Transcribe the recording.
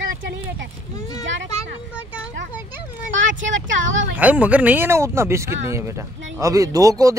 बच्चा नहीं रहता है, 5-6 बच्चा होगा। भाई मगर नहीं है ना उतना बिस्किट नहीं है बेटा, अभी दो को।